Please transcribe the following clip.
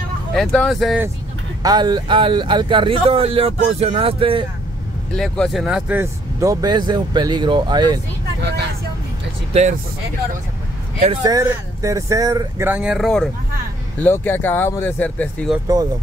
Entonces, al carrito le ocasionaste dos veces un peligro a él. Tercer gran error. Lo que acabamos de ser testigos todos.